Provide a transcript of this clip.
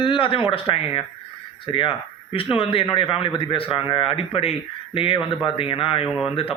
எல்லாத்தையும் உடச்சிட்டாங்க. சரியா? விஷ்ணு வந்து என்னுடைய ஃபேமிலி பற்றி பேசுகிறாங்க. அடிப்படையிலேயே வந்து பார்த்தீங்கன்னா இவங்க வந்து.